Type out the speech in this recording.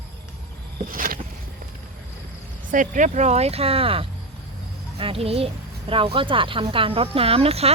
เสร็จเรียบร้อยค่ะ ทีนี้เราก็จะทำการรดน้ำนะคะ